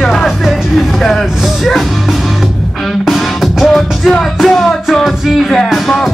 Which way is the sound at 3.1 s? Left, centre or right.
Centre.